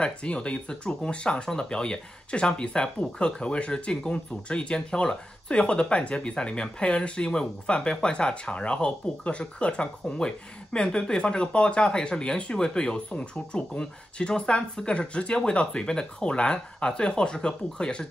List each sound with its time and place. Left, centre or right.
0.0 s speech: left